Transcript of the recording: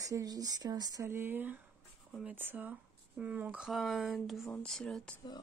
C'est le disque installé. On va mettre ça. Il me manquera un de ventilateur.